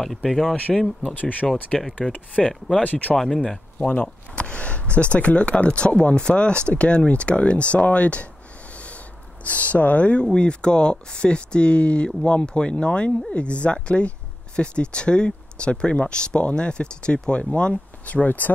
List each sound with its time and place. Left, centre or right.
0.0 s speech: centre
1.1 s speech: left
1.7 s speech: centre
2.1 s speech: left
2.8 s speech: left
8.7 s a sound: left
10.2 s speech: centre; by 18.5 s left